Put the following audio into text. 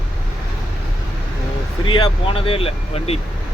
ஃப்ரீயாக போனதே இல்லை வண்டி.